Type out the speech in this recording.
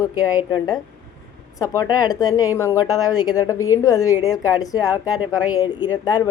ഒക്കെ ആയിട്ടുണ്ട്. സപ്പോട്ട അടുത്ത് തന്നെ ഈ മങ്കോട്ടാതാവ് നിൽക്കുന്നുണ്ട്. വീണ്ടും അത് വീഡിയോയിൽ കാണിച്ച് ആൾക്കാർ പറയും 24.